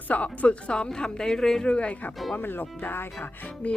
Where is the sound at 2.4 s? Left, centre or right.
Left.